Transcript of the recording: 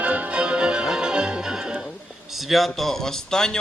Свято останнього.